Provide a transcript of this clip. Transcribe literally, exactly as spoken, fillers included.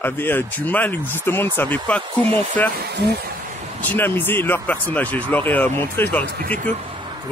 avaient euh, du mal ou justement ne savaient pas comment faire pour dynamiser leur personnage. Et je leur ai euh, montré, je leur ai expliqué que pour